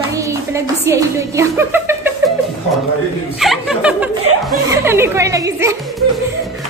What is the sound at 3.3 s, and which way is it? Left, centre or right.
Speech, centre.